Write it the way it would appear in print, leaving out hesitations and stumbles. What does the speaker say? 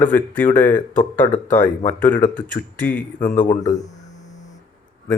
വ്യക്തിയുടെ തൊട്ടടുത്തായി മറ്റൊരിടത്ത് ചുറ്റി നിന്നുകൊണ്ട്.